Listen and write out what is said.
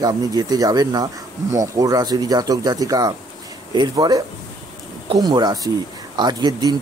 আপনি যেতে যাবেন না মকর রাশির জাতক জাতিকা। এরপরে কুম্ভ রাশি। আজকের দিন।